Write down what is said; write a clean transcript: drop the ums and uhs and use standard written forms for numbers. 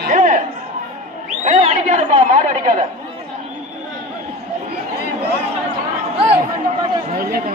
அடிக்காதப்பா, மாடு அடிக்காத.